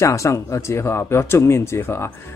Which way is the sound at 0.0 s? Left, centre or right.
Left.